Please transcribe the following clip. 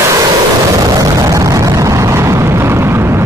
(no speech)